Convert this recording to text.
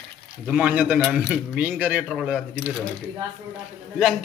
ഇത് മഞ്ഞത്തന്നെ മീൻ കറി ട്രോള് അതിട്ട് വരും. ഇത്.